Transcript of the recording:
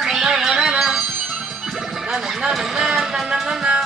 Na na na na na na na na na na.